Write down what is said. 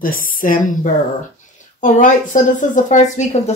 December. All right, so this is the first week of